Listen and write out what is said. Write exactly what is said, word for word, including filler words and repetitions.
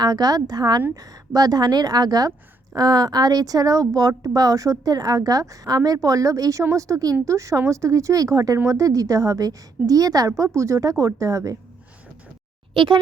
আগা, ধান বা ধানের আগা, আর এছাড়াও বট বা অশ্বত্থের আগা, আমের পল্লব, এই সমস্ত কিন্তু সমস্ত কিছু এই ঘটের মধ্যে দিতে হবে। দিয়ে তারপর পুজোটা করতে হবে। এখানে।